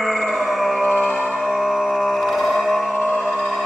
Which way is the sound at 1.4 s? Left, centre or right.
Centre.